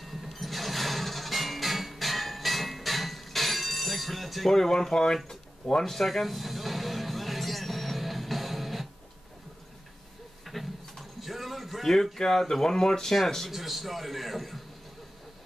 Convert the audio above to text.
Thanks for not taking 41.1 seconds. No good. Run it again. Gentlemen, You got the one more chance. To the starting area.